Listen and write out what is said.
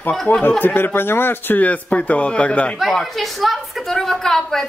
Походу, теперь понимаешь, что я испытывал тогда? Вонючий шланг, с которого капает.